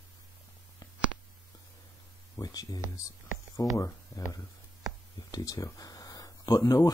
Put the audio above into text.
which is 4 out of 52. But note